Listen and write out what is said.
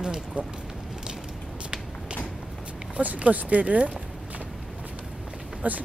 ないか。おしっこしてる？おしっ